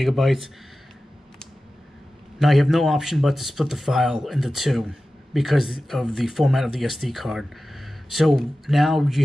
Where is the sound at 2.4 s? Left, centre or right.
Centre.